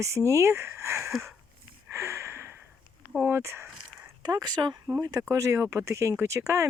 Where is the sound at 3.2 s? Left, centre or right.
Right.